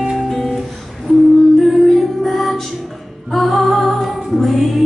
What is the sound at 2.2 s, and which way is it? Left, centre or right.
Music, centre.